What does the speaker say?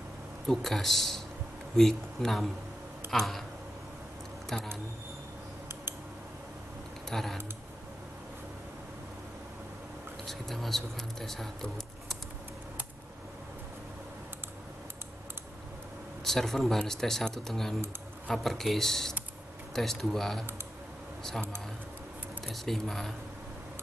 Tugas week 6A. Kita run. Terus kita masukkan tes 1. Server balas tes 1 dengan uppercase, tes 2 sama tes 5.